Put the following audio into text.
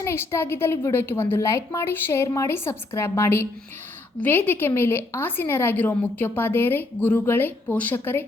ಇಷ್ಟ ಆಗಿದ್ದಲ್ಲಿ ವಿಡಿಯೋಕ್ಕೆ ಒಂದು ಲೈಕ್ ಮಾಡಿ, ಶೇರ್ ಮಾಡಿ, ಸಬ್ಸ್ಕ್ರೈಬ್ ಮಾಡಿ. ವೇದಿಕೆ ಮೇಲೆ ಆಸೀನರಾಗಿರೋ ಮುಖ್ಯೋಪಾಧ್ಯಾಯರೇ, ಗುರುಗಳೇ, ಪೋಷಕರೇ.